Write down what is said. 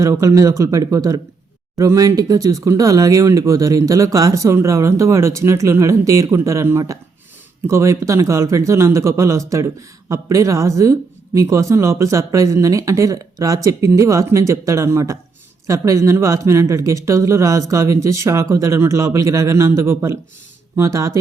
ఒకరి మీద ఒకరు పడిపోతారు. రొమాంటిక్గా చూసుకుంటూ అలాగే ఉండిపోతారు. ఇంతలో కార్ సౌండ్ రావడంతో వాడు వచ్చినట్లు ఉన్నాడని తేరుకుంటారనమాట. ఇంకోవైపు తన గర్ల్ ఫ్రెండ్తో నందగోపాల్ వస్తాడు. అప్పుడే రాజు మీకోసం లోపల సర్ప్రైజ్ ఉందని, అంటే రాజు చెప్పింది వాచ్మెన్ చెప్తాడనమాట. సర్ప్రైజ్ ఉందని వాచ్మెన్ అంటాడు. గెస్ట్ హౌస్లో రాజు కావ్యం చూసి షాక్ అవుతాడు అనమాట. లోపలికి రాగా నందగోపాల్, మా తాత.